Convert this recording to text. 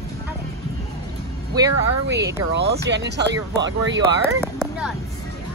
Okay. Where are we, girls? Do you want to tell your vlog where you are? Nuts.